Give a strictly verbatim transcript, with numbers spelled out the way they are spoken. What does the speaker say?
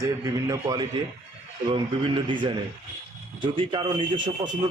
বিভিন্ন কোয়ালিটি এবং বিভিন্ন ডিজাইনের। যদি কারো নিজস্ব পছন্দ।